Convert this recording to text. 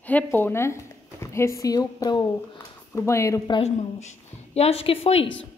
Repor, né? Refil pro banheiro, pras mãos. E acho que foi isso.